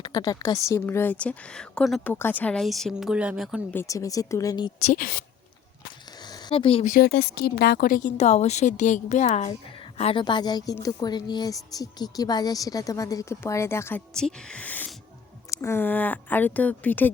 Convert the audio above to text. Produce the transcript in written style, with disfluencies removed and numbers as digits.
টাটকা টাটকা সিম রয়েছে, কোনো পোকা ছাড়াই সিমগুলো আমি এখন বেছে বেছে তুলে নিচ্ছি। ভিডিওটা স্কিপ না করে কিন্তু অবশ্যই দেখবে। আর আরও বাজার কিন্তু করে নিয়ে এসেছি, কী কী বাজার সেটা তোমাদেরকে পরে দেখাচ্ছি। আরও তো পিঠের।